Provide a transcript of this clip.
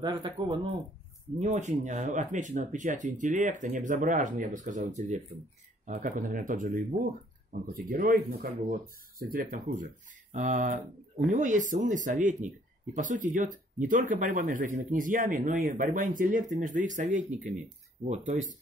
Даже такого, ну, не очень отмеченного печатью интеллекта, не обезображенного, я бы сказал, интеллектом, как вот, например, тот же Люйбу, он хоть и герой, но как бы вот с интеллектом хуже. У него есть умный советник, и по сути идет не только борьба между этими князьями, но и борьба интеллекта между их советниками. Вот, то есть